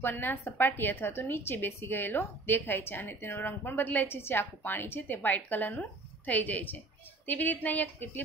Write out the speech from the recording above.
ઉપરના સપાટી અથવા તો નીચે બેસી ગયેલો દેખાય છે અને તેનો રંગ પણ બદલાય છે. જે આખું પાણી છે તે વ્હાઇટ કલરનું થઈ જાય છે. તેવી રીતના અહીંયા કેટલી